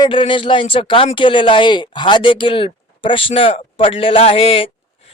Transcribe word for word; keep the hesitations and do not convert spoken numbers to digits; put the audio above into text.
Drainage लाईनचं काम केलेलं आहे, हा देखील प्रश्न पडलेला आहे.